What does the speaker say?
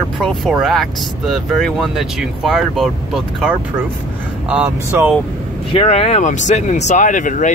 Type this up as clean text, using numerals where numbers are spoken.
Pro 4X, the very one that you inquired about the CarProof. So here I am, I'm sitting inside of it right